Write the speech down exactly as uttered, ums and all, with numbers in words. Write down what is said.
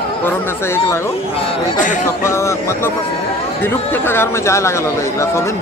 परब में से एक लागो। तो एटा के सफा मतलब विलुप्त के कगार में जाए लागल हलो एगला सबन।